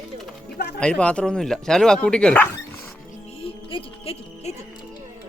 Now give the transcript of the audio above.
അതിന് പാത്രമൊന്നുമില്ല. ശാലു, ആ കൂട്ടിക്കേറ്. കേറ്റി കേറ്റി കേറ്റി.